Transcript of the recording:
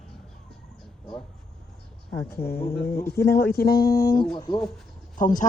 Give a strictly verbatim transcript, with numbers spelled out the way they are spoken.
โอเค อีกทีหนึ่งลูกอีกทีหนึ่ง ธงชาติ.